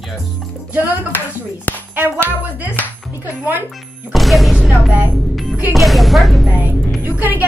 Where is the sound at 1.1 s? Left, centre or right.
Left.